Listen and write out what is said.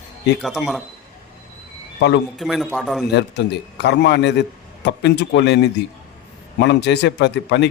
ఈ కథ మనకు పలు ముఖ్యమైన పాఠాలను నేర్పుతుంది. కర్మ అనేది తప్పించుకోలేనిది. మనం చేసే ప్రతి పని.